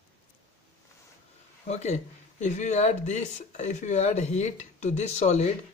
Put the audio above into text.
Okay, if you add heat to this solid,